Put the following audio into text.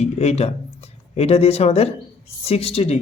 এইটা দিয়েছে আমাদের 60 ডিগ্রি।